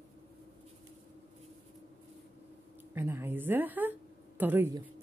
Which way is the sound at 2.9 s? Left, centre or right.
Centre.